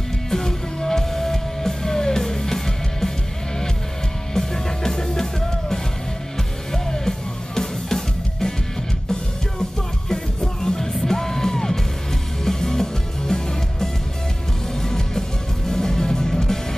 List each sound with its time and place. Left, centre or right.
0.3 s music: centre
4.3 s music: centre
10.0 s music: centre